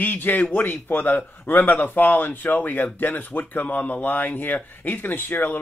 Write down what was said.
DJ Woody for the Remember the Fallen show. We have Dennis Whitcomb on the line here. He's going to share a little